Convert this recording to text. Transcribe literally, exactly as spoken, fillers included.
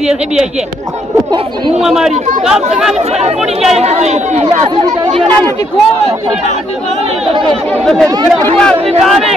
भी आई है। मुंह हमारी कम से कम शर्म होनी चाहिए। इन्ना ते दिक्खो।